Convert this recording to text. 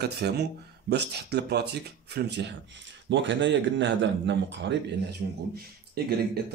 كتفهموا باش تحط les pratiques في الامتحان. Donc هنايا قلنا هذا عندنا مقارب، يعني اش نقول؟ Y.